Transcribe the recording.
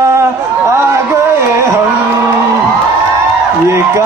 आ गए हम ये.